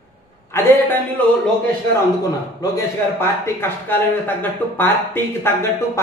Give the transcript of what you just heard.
అదే టైంలో లోకేష్ గారు అందుకున్నారు. లోకేష్ గారు పార్టీ కష్టకాలానికి తగ్గట్టు, పార్టీకి తగ్గట్టు,